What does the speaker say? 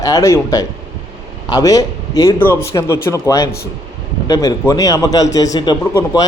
Add అయి ఉంటాయి. అవే air drops కింద వచ్చిన కాయిన్స్. అంటే మీరు కొని అమ్మకాలు చేసేటప్పుడు కొన్ని కాయిన్స్.